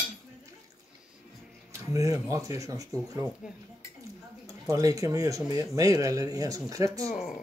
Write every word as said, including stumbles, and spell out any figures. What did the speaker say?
Mye mat i sånn stor klo. Bare like mye som i, mer eller i en sånn kreps.